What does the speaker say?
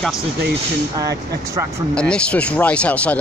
Gas that they can extract from there. And this was right outside.